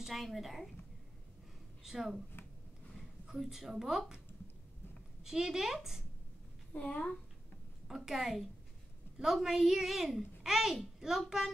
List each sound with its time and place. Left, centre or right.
0.0 s a child's voice: centre
1.8 s speech: centre
3.3 s a woman's voice: centre
5.2 s a woman's voice: centre
6.7 s a child's voice: left
7.9 s a child's voice: centre